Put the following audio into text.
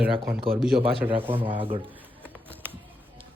રાખવાનું કવર, બીજો પાછળ રાખવાનો, આ આગળ.